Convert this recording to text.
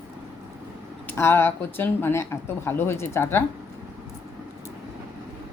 আর করছেন, মানে এত ভালো হয়েছে চাটা।